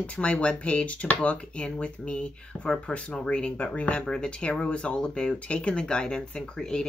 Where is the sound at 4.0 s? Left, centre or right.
Centre.